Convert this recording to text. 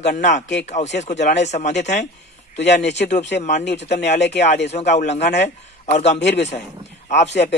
गन्ना के अवशेष को जलाने से संबंधित हैं, तो यह निश्चित रूप से माननीय उच्चतम न्यायालय के आदेशों का उल्लंघन है और गंभीर विषय है। आपसे।